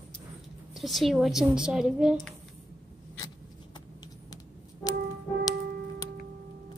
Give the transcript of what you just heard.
To see what's inside of it.